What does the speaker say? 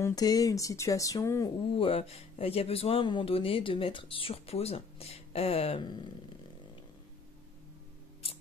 Monter une situation où il y a besoin à un moment donné de mettre sur pause.